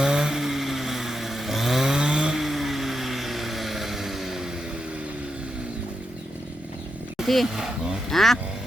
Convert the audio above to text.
ที่ อ่ะ